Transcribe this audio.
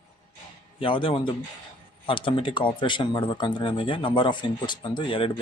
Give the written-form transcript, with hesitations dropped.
ಯಾವುದೇ ಒಂದು arithmetic operation ಮಾಡಬೇಕಂದ್ರೆ ನಮಗೆ number of inputs ಬಂದು ಎರಡು.